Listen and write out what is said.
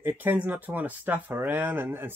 It tends not to want to stuff around and